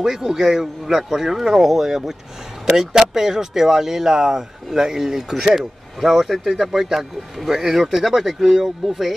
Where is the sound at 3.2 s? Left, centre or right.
Centre.